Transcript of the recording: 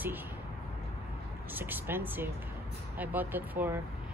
See, it's expensive. I bought that for